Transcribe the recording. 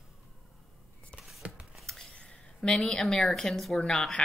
Many Americans were not